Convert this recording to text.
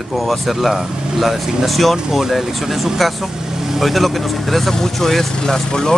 Cómo va a ser la designación o la elección en su caso. Ahorita lo que nos interesa mucho es las colonias.